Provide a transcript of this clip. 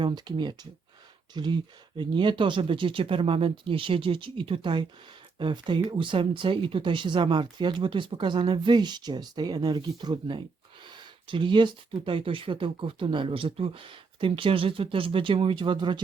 Dziewiątki mieczy. Czyli nie to, że będziecie permanentnie siedzieć i tutaj w tej ósemce i tutaj się zamartwiać, bo tu jest pokazane wyjście z tej energii trudnej. Czyli jest tutaj to światełko w tunelu, że tu w tym księżycu też będzie mówić w odwrocie.